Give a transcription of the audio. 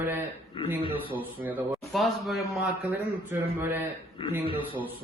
Böyle Pringles olsun ya da bazı böyle markaların, atıyorum böyle Pringles olsun.